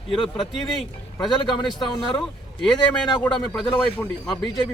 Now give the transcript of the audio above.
ఈరోజు ప్రతిదీ ప్రజలు గమనిస్తూ ఉన్నారు. ఏదేమైనా కూడా మేము ప్రజల వైపు ఉండి మా బీజేపీ.